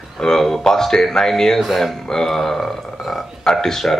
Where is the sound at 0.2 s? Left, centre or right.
Centre.